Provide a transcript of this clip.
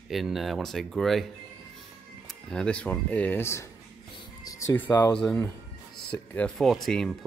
In I want to say grey. This one is 2014.